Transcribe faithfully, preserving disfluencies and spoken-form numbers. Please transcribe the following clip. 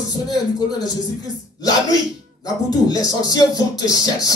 Positionné ya likolo na Jésus Christ. La nuit, Na butu, les sorciers vont te chercher.